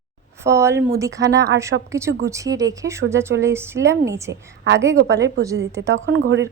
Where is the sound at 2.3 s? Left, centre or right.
Centre.